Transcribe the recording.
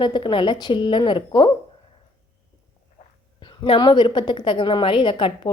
நல்லா சில்லுன்னு இருக்கும். நம்ம விருப்பத்துக்கு தகுந்த மாதிரி இதை கட்.